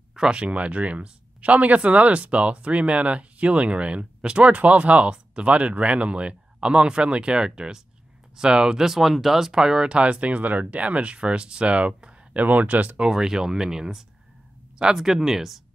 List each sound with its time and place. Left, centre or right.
0.1 s speech: right
8.7 s speech: centre; by 12.4 s right
12.4 s speech: right
13.0 s speech: centre